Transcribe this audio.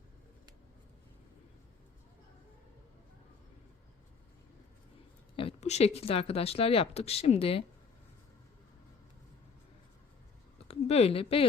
Evet, bu şekilde arkadaşlar yaptık. Şimdi bakın böyle beyaz.